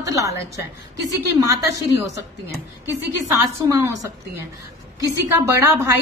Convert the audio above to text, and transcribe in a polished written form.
लालच है। किसी की माता श्री हो सकती हैं, किसी की सासू माँ हो सकती हैं, किसी का बड़ा भाई।